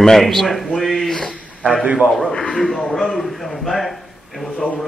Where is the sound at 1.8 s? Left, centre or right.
Right.